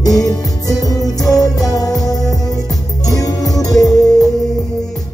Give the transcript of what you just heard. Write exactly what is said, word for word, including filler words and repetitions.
Into the light, you babe.